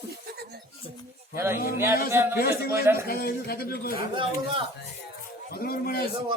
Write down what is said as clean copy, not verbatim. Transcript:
ஏடா, என்னையாட்டுமே அந்த மாதிரி செத்து போயிட்டாங்க. 11 மணி.